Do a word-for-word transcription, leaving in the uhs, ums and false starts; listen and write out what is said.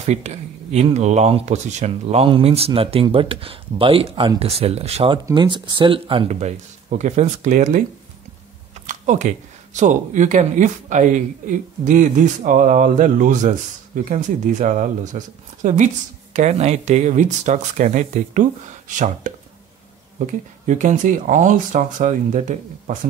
In long position. Long means nothing but buy and sell. Short means sell and buy. Okay friends, clearly? Okay, so you can, if I, the, these are all the losers. You can see these are all losers. So which can I take, which stocks can I take to short? Okay, you can see all stocks are in that percentage.